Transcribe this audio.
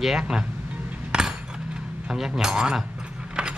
Giác nè, tam giác nhỏ nè.